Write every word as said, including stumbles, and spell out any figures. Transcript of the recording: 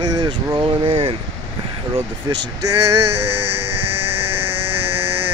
Look at this rolling in. I rode the fish today.